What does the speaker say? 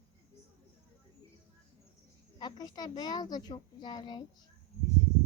Arkadaşlar, beyaz da çok güzel renk.